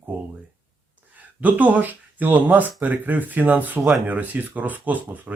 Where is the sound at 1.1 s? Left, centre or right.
Right.